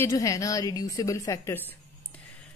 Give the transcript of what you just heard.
ये जो है ना रिड्यूसेबल फैक्टर्स।